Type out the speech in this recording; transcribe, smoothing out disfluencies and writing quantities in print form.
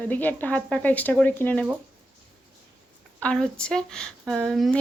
দেখি একটা হাত পাখা এক্সট্রা করে কিনে নেব। আর হচ্ছে।